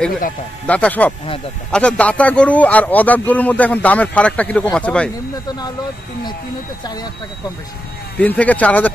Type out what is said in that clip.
দাতা। দাতা সব? হ্যাঁ, দাতা। আচ্ছা, দাতা গরু আর অদাঁত গরুর মধ্যে এখন দামের ফারাকটা কিরকম আছে ভাই? নিম্ন তো না হলো 3 হইতে 4,000 টাকা কম বেশি। 3 থেকে 4,000।